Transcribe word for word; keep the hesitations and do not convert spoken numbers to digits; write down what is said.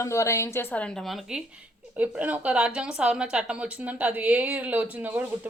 ద్వారా ఏం చేశారంటే మనకి ఎప్పుడైనా ఒక రాజ్యాంగ సవరణ చట్టం వచ్చిందంటే అది ఏ ఇయర్లో వచ్చిందో కూడా గుర్తు.